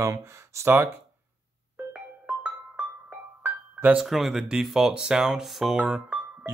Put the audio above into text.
Stock. That's currently the default sound for